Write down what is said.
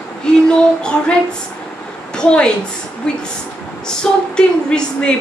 Correct points with something reasonable.